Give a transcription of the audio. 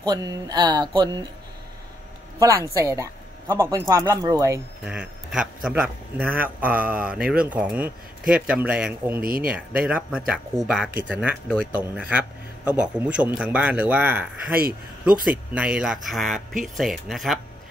คน ฝรั่งเศสอ่ะเขาบอกเป็นความร่ำรวย นะฮะครับสำหรับนะฮะ ในเรื่องของเทพจำแรงองค์นี้เนี่ยได้รับมาจากครูบากฤษณะโดยตรงนะครับต้องบอกคุณผู้ชมทางบ้านเลยว่าให้ลูกศิษย์ในราคาพิเศษนะครับ